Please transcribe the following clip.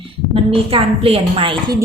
มันมีการเปลี่ยนใหม่ที่